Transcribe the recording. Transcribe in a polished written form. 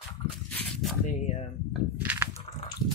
The